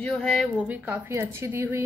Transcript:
जो है वो भी काफ़ी अच्छी दी हुई।